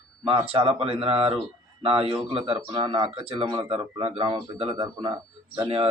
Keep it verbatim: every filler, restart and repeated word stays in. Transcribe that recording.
మా చాలపల్లి ఇంద్ర గారు నా యువకుల తరపున, నా అక్క చెల్లెమ్మల తరపున, గ్రామ పెద్దల తరపున ధన్యవాదాలు.